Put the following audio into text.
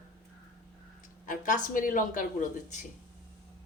আর কাশ্মীরি লঙ্কার গুঁড়ো দিচ্ছি।